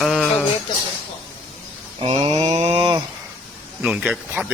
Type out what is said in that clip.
ถ้าเวฟจะเป็นของ อ๋อ หนุนแกผัด